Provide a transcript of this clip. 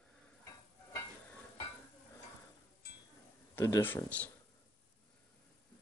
The difference.